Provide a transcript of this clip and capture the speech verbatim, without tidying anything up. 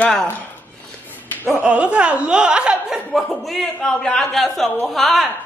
Uh-oh, look how look. I have to take my wig off, y'all. I got so hot.